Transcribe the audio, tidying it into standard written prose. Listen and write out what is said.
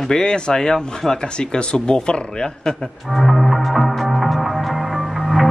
B saya malah kasih ke subwoofer ya.